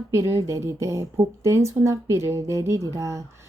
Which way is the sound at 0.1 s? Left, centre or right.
Right.